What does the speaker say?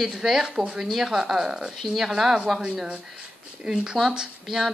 De verre pour venir finir là, avoir une pointe bien.